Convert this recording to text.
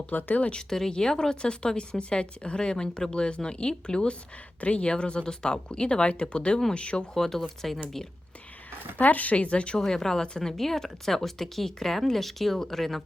Оплатила 4 євро, це 180 гривень приблизно, і плюс 3 євро за доставку. І давайте подивимося, що входило в цей набір. Перший, за чого я брала цей набір, це ось такий крем для шкіри.